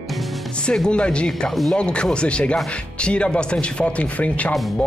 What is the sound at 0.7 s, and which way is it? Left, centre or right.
A man's voice, left.